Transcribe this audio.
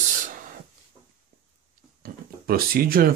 Procedure.